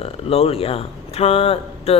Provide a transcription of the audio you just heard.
楼里啊，它的。